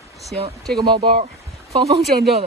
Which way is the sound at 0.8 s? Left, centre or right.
Centre.